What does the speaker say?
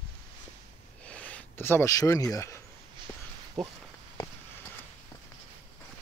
Das ist aber schön hier. Oh.